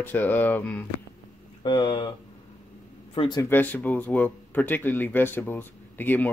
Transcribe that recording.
To fruits and vegetables, well, particularly vegetables, to get more.